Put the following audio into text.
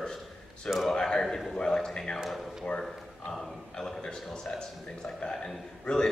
So I hire people who I like to hang out with before I look at their skill sets and things like that. And really,